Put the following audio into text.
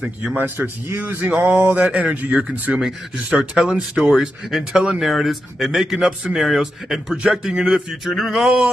Your mind starts using all that energy you're consuming to start telling stories and telling narratives and making up scenarios and projecting into the future and doing all